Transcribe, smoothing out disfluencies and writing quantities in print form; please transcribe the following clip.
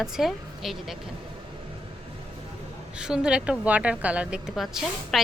আছে। এই যে দেখেন, সুন্দর একটা ওয়াটার কালার দেখতে পাচ্ছেন।